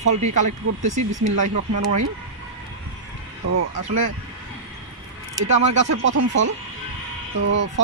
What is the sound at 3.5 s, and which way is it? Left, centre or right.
Speech, right.